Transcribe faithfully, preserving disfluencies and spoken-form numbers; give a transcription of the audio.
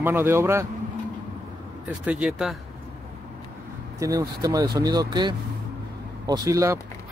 Mano de obra, este Jetta tiene un sistema de sonido que oscila.